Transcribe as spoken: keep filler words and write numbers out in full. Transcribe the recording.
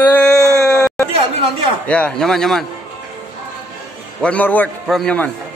Ya, Nyoman, Nyoman. One more word from Nyoman.